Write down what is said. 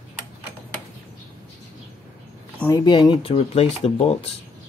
Maybe I need to replace the bolts.